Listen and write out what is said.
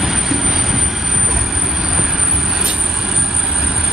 (no speech)